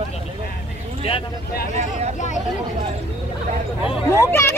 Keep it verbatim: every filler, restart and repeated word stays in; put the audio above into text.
मुंह के।